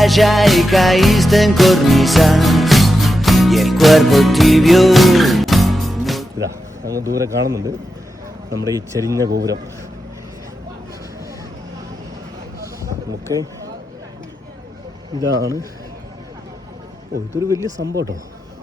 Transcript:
Y caíste en cornisas y el cuerpo tibio. ഇതാ അങ്ങ് ദൂരെ കാണുന്നുണ്ട് നമ്മുടെ ഈ ചരിഞ്ഞ ഗോപുരം. ഓക്കെ, ഇതാണ്. ഓ, ഇതൊരു വലിയ സംഭവം കേട്ടോ.